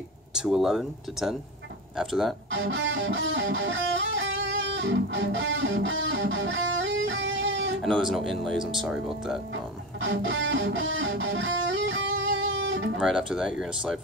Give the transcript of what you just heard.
To 11 to 10 after that. I know there's no inlays, I'm sorry about that. Right after that, you're going to slide